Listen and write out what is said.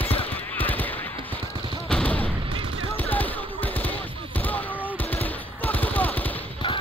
No dice on the reinforcements. We're on our own, Marines. Fuck them up!